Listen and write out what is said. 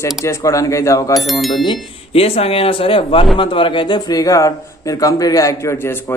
Set చేసుకోవడానికి అయితే అవకాశం ఉంటుంది. ఏ సాంగ్ అయినా సరే 1 మంత్ వరకు అయితే ఫ్రీగా మీరు కంప్లీట్ గా యాక్టివేట్ చేసుకోవచ్చు.